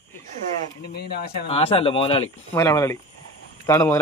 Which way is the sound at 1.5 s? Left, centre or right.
Left.